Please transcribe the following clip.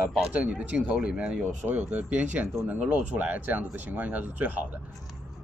保证你的镜头里面有所有的边线都能够露出来，这样子的情况下是最好的。